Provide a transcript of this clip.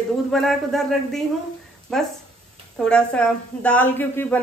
दूध बना के उधर रख दी हूँ, बस थोड़ा सा दाल क्योंकि।